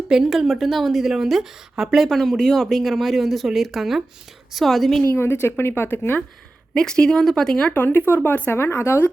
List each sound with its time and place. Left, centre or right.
0.1 s a woman's voice: centre
5.1 s speech: left
6.7 s speech: centre
7.7 s speech: left